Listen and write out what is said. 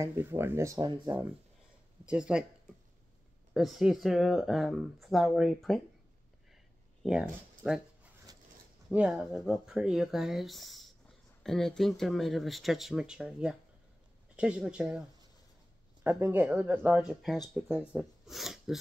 Before, and this one's just like a see-through flowery print. Yeah, like, yeah, they're real pretty, you guys. And I think they're made of a stretchy material. Yeah, stretchy material. I've been getting a little bit larger pants because the